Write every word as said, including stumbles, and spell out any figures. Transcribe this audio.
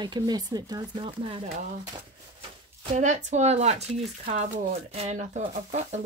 Make a mess and it does not matter. So that's why I like to use cardboard, and I thought I've got a